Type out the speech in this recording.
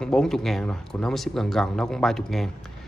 40 ngàn rồi, còn nó mới ship gần gần nó cũng 30 ngàn.